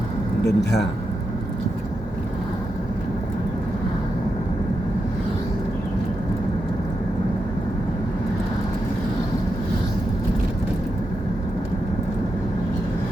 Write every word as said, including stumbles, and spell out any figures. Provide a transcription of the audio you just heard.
เดินทาง